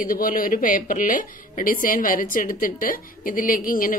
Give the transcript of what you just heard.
ഇതുപോലെ ഒരു പേപ്പറിൽ ഡിസൈൻ വരച്ചെടുത്തിട്ട് ഇതിലേക്ക് ഇങ്ങനെ